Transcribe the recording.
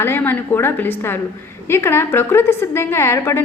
ఆలయం అని కూడా పిలుస్తారు. ఇక్కడ ప్రకృతి సిద్ధంగా ఏర్పడిన.